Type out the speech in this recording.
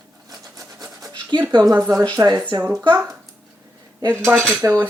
Шкірка у нас залишається в руках. Як бачите, ось.